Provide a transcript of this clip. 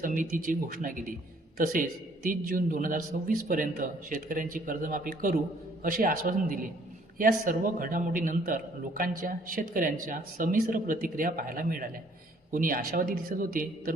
समितीची घोषणा केली. तसेच 30 जून 2026पर्यंत शेतकऱ्यांची कर्जमाफी करू असे आश्वासन दिले. या सर्व घडामोडीनंतर लोकांच्या, शेतकऱ्यांच्या संमिश्र प्रतिक्रिया पाहायला मिळाल्या. कोणी आशावादी दिसत होते तर.